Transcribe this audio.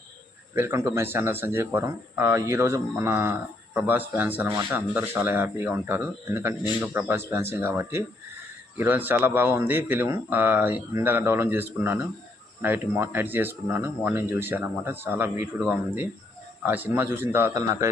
Welcome to my channel Sanjay Koram. ఈరోజు మన Prabhas fans అనమాట, అందరూ చాలా హ్యాపీగా ఉంటారు. ఎందుకంటే నేను ప్రభాస్ ఫ్యాన్స్ కాబట్టి. ఈరోజు చాలా బాగుంది ఫిలిం. ఇందాక డౌన్లోడ్ చేసుకున్నాను, నైట్ చేసుకున్నాను, మార్నింగ్ చూశాను అనమాట. చాలా బ్యూటిఫుల్గా ఉంది. ఆ సినిమా చూసిన తర్వాత నాకైతే.